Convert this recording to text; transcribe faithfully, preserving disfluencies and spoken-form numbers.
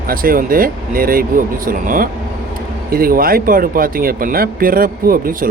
அசை வந்து நிறைவு அப்படின்னு சொல்லணும். இதுக்கு வாய்ப்பாடு பார்த்தீங்க அப்படின்னா பிறப்பு அப்படின்னு சொல்லணும்.